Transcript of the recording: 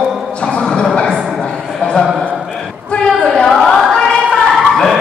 참석하도록 하겠습니다. 감사합니다. 돌려 돌려 돌림판. 네.